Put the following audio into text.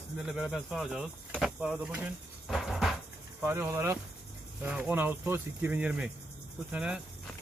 Sizlerle beraber sağacağız. Bu arada bugün tarih olarak 10 Ağustos 2020. Bu sene.